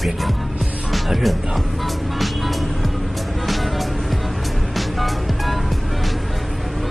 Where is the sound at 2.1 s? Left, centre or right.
Centre.